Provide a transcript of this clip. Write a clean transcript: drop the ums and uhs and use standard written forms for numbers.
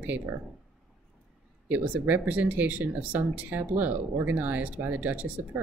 Paper. It was a representation of some tableau organized by the Duchess of